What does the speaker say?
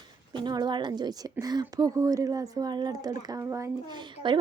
പിന്നെ ഓൾ വെള്ളം ചോദിച്ചു. അപ്പോൾ ഒരു ഗ്ലാസ് വെള്ളം എടുത്ത് കൊടുക്കാൻ പറഞ്ഞ്. ഒരു.